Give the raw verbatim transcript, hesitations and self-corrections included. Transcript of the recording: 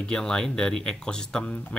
Bagian lain dari ekosistem.